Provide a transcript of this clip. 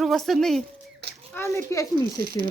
Восени. А не 5 місяців.